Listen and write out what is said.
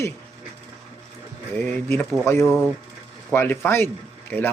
Eh, hindi na po kayo qualified. Kailangan